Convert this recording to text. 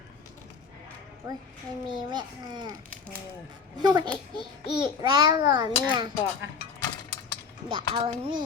อุ้ยมันมีเม็ดเลยอ่ะ โอ้ อีกแล้วเหรอเนี่ย ปอกอ่ะ เดี๋ยวเอาอันนี้